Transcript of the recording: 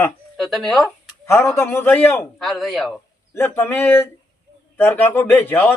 તો તમે હો. હારો, તો હું જઈ આવું. સારું, જઈ આવો. એટલે તમે તાર કાકો બે જાઓ.